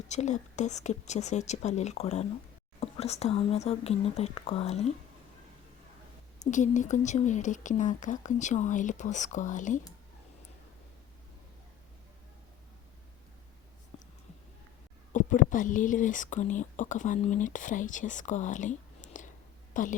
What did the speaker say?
లేకపోతే స్కిప్ చేసేయచ్చు పల్లీలు కూడాను. ఇప్పుడు స్టవ్ మీద ఒక గిన్నె పెట్టుకోవాలి. గిన్నె కొంచెం వేడెక్కినాక కొంచెం ఆయిల్ పోసుకోవాలి. ఇప్పుడు పల్లీలు వేసుకొని ఒక 1 మినిట్ ఫ్రై చేసుకోవాలి. పల్లీలు.